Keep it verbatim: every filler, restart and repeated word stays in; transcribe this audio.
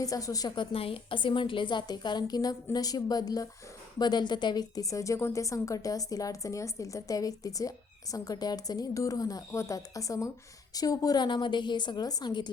असू शकत नाही असे म्हटले जाते. कारण की न नशीब बदल बदलतं त्या व्यक्तीचं. जे कोणते संकटे असतील, अडचणी असतील, तर त्या व्यक्तीचे संकटे अडचणी दूर होणार होतात असं मग शिवपुराणामध्ये हे सगळं सांगितलं.